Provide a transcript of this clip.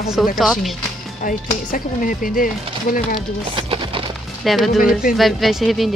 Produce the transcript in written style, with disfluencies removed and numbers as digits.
Sou top. Aí tem... Será que eu vou me arrepender? Vou levar duas. Leva duas. Vai se arrepender.